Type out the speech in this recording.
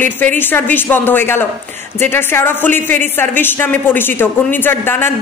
Ferry service বন্ধ হয়ে গেল, যেটা শেওড়াফুলি ফেরি সার্ভিস নামে পরিচিত। ঘূর্ণিঝড় দানা।